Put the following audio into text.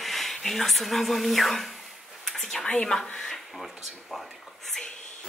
Il nostro nuovo amico si chiama Ema. Molto simpatico. Sì.